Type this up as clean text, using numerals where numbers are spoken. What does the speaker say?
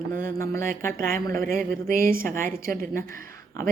നമ്മളേക്കാൾ പ്രായമുള്ളവരെ വെറുതെ ശകാരിച്ചുകൊണ്ടിരുന്ന.